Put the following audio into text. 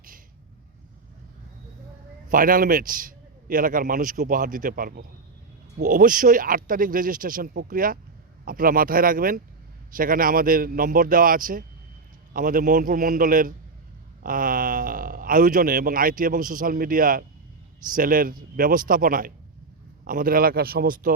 Final match এই এলাকার মানুষকে উপহার দিতে পারবো। অবশ্যই 8 তারিখ রেজিস্ট্রেশন প্রক্রিয়া আপনারা মাথায় রাখবেন। সেখানে আমাদের নম্বর দেওয়া আছে। আমাদের মোহনপুর মণ্ডলের আয়োজনে এবং IT এবং সোশ্যাল মিডিয়া সেলের ব্যবস্থাপনায় আমাদের এলাকার সমস্ত।